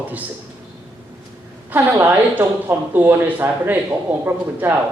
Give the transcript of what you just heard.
ที่ 10 ท่านทั้งหลายจงถ่อมตัวในสายพระเนตรขององค์พระผู้เป็นเจ้า